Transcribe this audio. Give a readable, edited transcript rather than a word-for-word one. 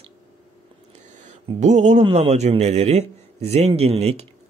Bu olumlama cümleleri zenginlik,